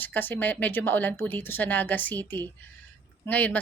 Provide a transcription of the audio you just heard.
Kasi medyo maulan po dito sa Naga City. Ngayon,